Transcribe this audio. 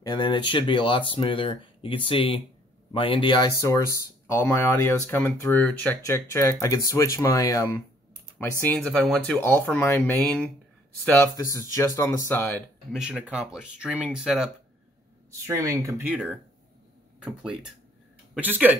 And then it should be a lot smoother. You can see my NDI source, all my audio is coming through. Check, check, check. I can switch my scenes if I want to, all for my main stuff. This is just on the side. Mission accomplished. Streaming setup, streaming computer complete, which is good.